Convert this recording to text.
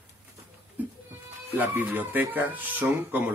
Las bibliotecas son como